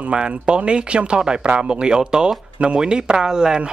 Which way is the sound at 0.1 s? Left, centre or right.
Right.